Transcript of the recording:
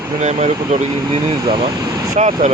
Güney Amerika doğru indiğiniz zaman sağ taraf.